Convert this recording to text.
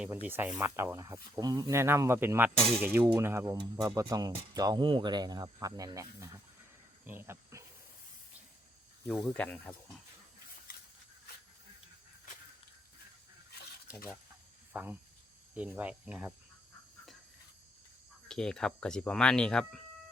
นี่เพิ่นสิใส่มัดเอานะครับ ผมแนะนำว่าเป็นมัดบางทีก็อยู่นะครับ ผมบ่ต้องเจาะหูก็ได้นะครับ มัดแน่นๆนะครับ นี่ครับ อยู่คือกันครับผม แล้วก็ฝัง ดินไว้นะครับ โอเคครับก็สิประมาณนี้ครับ